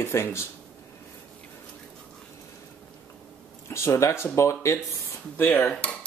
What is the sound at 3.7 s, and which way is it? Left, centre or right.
Speech, left.